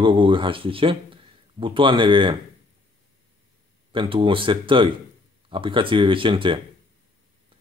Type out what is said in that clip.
Logo-ul HTC, butoanele pentru setări, aplicațiile recente.